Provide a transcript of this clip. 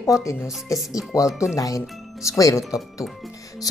Hypotenuse is equal to 9 square root of 2.